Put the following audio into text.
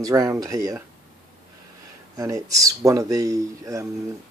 Round here, and it's one of the